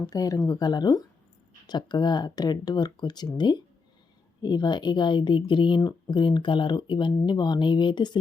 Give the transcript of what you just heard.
వంకాయ రంగు కలరు చక్కగా థ్రెడ్ వర్క్ వచ్చింది. ఇక ఇది green green colour. ఇవన్నీ బాగున్నాయి. ఇవి అయితే.